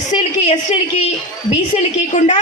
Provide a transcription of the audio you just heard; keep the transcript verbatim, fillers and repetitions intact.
ఎస్సీలకి, ఎస్టీలకి, బీసీలకి ఇవ్వకుండా.